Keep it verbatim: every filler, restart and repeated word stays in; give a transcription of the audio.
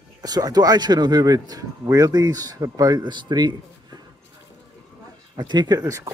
So I don't actually know who would wear these about the street. I take it it's